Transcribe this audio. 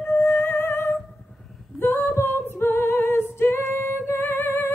The bombs bursting.